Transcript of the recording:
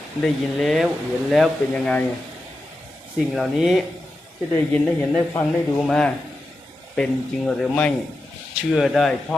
ได้ยินแล้วเห็นแล้วเป็นยังไง สิ่งเหล่านี้ที่ได้ยินได้เห็นได้ฟังได้ดูมา เป็นจริงหรือไม่เชื่อได้เพราะ